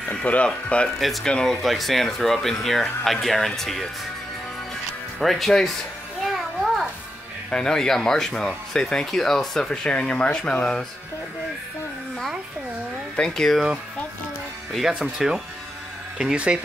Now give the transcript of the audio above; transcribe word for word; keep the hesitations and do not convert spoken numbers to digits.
And put up, but it's gonna look like Santa threw up in here. I guarantee it. All right, Chase. Yeah, look. I know, you got marshmallow. Say thank you, Elsa, for sharing your marshmallows. Marshmallows. Thank you. Thank you. You got some too? Can you say